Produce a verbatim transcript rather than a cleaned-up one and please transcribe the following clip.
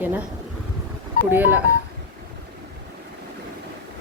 ಏನ ಕುಡಿಯಲ್ಲ.